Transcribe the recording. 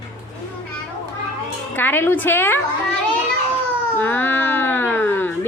કારેલું છે? હા.